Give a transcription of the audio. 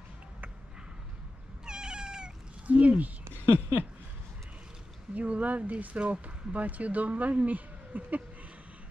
Yes. You love this rope, but you don't love me.